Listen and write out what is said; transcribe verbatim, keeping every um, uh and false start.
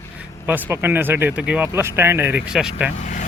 बस पकडण्यासाठी येतो किंवा आपला स्टँड आहे, रिक्षा स्टँड.